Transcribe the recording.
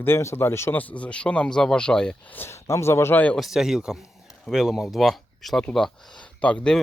Дивимося далі. Що нам заважає? Нам заважає ось ця гілка. Виламав два, пішла туди. Так, дивимося.